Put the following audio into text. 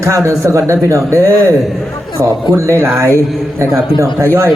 ข้าวหนึ่งสะก่อนเด้อพี่น้องเด้อ ขอบคุณหลายๆ นะครับ พี่น้องทยอย